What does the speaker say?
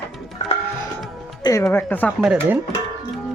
এইভাবে একটা চাপ মেরে দিন।